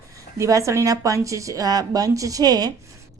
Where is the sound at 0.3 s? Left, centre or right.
Centre.